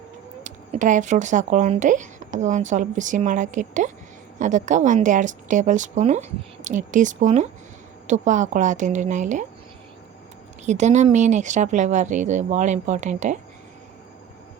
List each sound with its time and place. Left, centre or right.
0.4 s speech: right
10.7 s speech: right